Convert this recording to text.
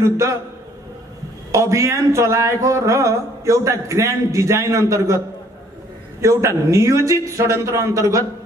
विरुद्ध अभियान चलाएको र एउटा ग्रान्ड डिजाइन अन्तर्गत, एउटा नियोजित षड्यन्त्र अन्तर्गत।